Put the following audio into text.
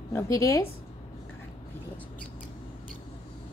No PDAs? Come on, PDAs.